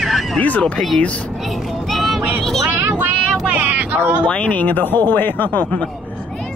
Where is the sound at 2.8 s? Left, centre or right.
Right.